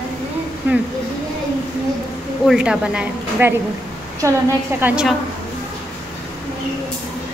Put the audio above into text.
उल्टा बना है, वेरी गुड। चलो नेक्स्ट आकांक्षा।